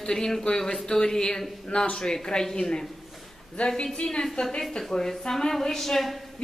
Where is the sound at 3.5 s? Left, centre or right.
Left.